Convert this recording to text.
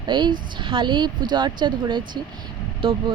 এই হালেই পুজো আর্চা ধরেছি। তো।